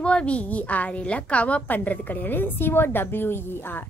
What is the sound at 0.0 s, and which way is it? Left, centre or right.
A woman's voice, centre.